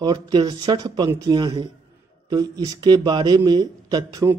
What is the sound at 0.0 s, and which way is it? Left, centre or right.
A man's voice, centre.